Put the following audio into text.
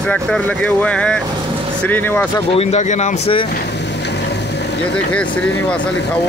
Tractor लगे हुए हैं श्रीनिवासा गोविंदा के नाम से। ये देखिए श्रीनिवासा लिखा हुआ।